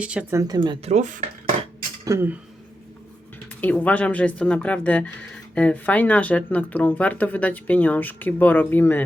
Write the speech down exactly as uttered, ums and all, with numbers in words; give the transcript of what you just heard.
Centymetrów. I uważam, że jest to naprawdę fajna rzecz, na którą warto wydać pieniążki, bo robimy.